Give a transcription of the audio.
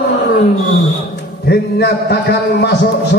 Dinyatakan masuk.